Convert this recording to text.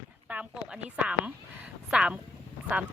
ตามกกอันนี้สาม